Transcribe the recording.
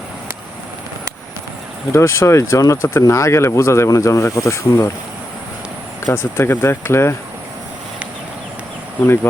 এটা অবশ্যই ঝর্ণাটাতে না গেলে বোঝা যাবে না ঝর্ণাটা কত সুন্দর, কাছের থেকে দেখলে অনেক।